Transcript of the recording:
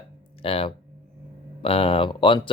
Orn.